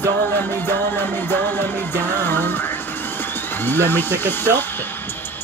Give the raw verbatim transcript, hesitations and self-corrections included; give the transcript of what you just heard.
Don't let me, don't let me, don't let me down. Let me take a selfie.